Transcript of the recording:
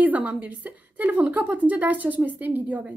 Zaman birisi telefonu kapatınca ders çalışma isteğim gidiyor benim.